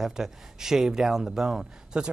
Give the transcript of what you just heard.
Have to shave down the bone. So it's